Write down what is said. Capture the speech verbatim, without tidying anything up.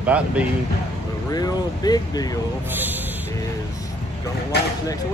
About to be The real big deal is gonna launch next week.